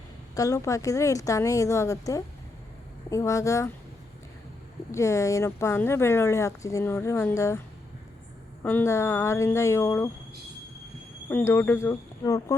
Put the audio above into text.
ಕಲ್ಲುಪ್ಪು ಹಾಕಿದರೆ ಇಲ್ಲಿ ತಾನೇ ಇದು ಆಗುತ್ತೆ. ಇವಾಗ ಏನಪ್ಪ ಅಂದರೆ ಬೆಳ್ಳುಳ್ಳಿ ಹಾಕ್ತಿದ್ದೀನಿ ನೋಡಿರಿ. ಒಂದು 6ರಿಂದ 7, ಒಂದು ದೊಡ್ಡದು ನೋಡ್ಕೊಂಡು.